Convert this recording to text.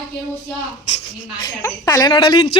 ತಲೆ ನೋಡಲಿ ಇಂಚು.